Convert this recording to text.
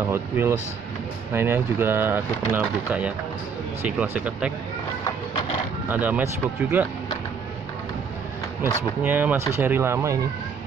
Hot Wheels. Nah, ini juga aku pernah buka ya, si Classic Attack. Ada Matchbox juga. Matchboxnya masih seri lama ini.